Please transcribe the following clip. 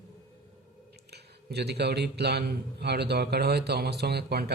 যদি কারোরই প্ল্যান আরও দরকার হয় তো আমার সঙ্গে কন্ট্যাক্ট।